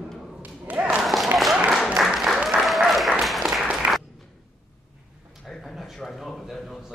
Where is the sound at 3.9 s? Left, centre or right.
Centre.